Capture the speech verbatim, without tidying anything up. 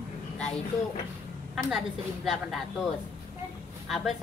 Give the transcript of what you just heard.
Nah itu kan ada seribu delapan ratus. Abah.